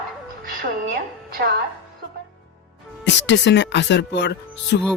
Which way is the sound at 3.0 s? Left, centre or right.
Left.